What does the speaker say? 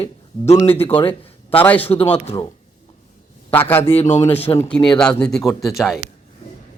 দুর্নীতি করে, তারাই শুধুমাত্র টাকা দিয়ে নমিনেশন কিনে রাজনীতি করতে চায়।